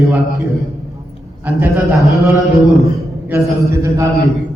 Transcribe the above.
हे वाक्य आणि त्याचा धागादोरा धरून या संस्थेचं काम आहे.